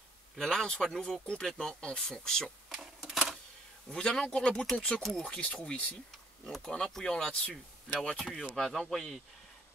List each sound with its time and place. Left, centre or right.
0.4 s speech: centre
2.7 s sewing machine: centre
3.9 s speech: centre
6.1 s a sound: centre
6.7 s speech: centre